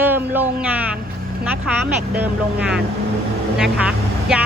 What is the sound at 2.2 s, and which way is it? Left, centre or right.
Speech, centre.